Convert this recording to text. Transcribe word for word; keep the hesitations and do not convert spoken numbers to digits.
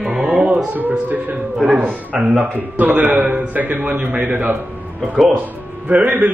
Oh, superstition. That is unlucky. So the second one you made it up. Of course. Very.